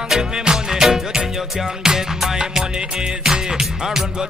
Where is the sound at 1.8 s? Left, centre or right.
Centre.